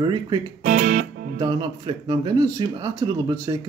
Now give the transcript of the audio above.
Very quick down up flick. Now I'm going to zoom out a little bit so you can